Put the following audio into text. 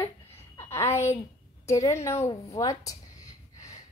I didn't know what.